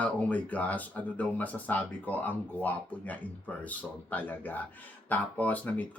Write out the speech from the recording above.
Oh my gosh, ano daw masasabi ko, ang gwapo niya in person talaga. Tapos, na-meet ko